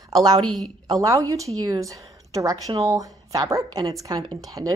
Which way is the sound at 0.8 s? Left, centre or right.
Right.